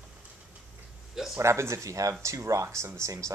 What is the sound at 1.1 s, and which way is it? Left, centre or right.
Speech, centre.